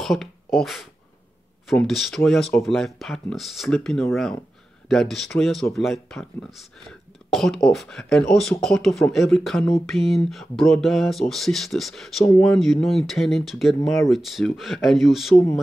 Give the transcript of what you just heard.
Cut off from destroyers of life partners sleeping around. They are destroyers of life partners. Cut off, and also cut off from every canopying brothers or sisters. Someone you know intending to get married to, and you so